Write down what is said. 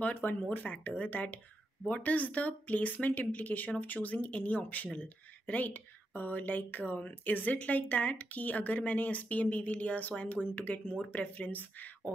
About one more factor, that what is the placement implication of choosing any optional, right? Is it like that कि अगर मैंने SPMVV लिया so I am going to get more preference,